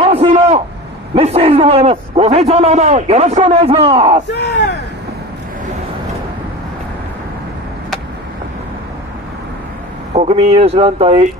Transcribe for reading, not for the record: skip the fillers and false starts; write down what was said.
魂のメッセージでございます。ご清聴のほどよろしくお願いします。国民有志団体。